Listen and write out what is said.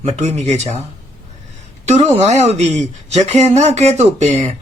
မတွေးမိခဲ့ကြ။သူတို့ငါးယောက်သည်ယခင်ကကဲ့သို့ပင်။